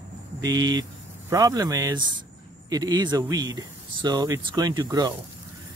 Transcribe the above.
The problem is it is a weed, so it's going to grow.